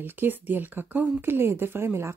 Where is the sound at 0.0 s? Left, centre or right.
Right.